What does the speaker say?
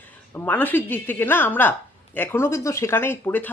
মানসিক দিক থেকে না আমরা এখনও কিন্তু সেখানেই পড়ে।